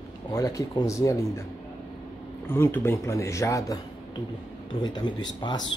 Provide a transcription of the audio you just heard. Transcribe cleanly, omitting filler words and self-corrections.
Olha que cozinha linda. Muito bem planejada, tudo aproveitamento do espaço.